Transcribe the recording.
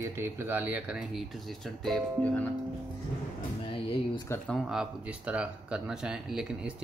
ये टेप लगा लिया करें, heat resistant tape जो है ना, मैं ये यूज़ करता हूँ, आप जिस तरह करना चाहें, लेकिन इस।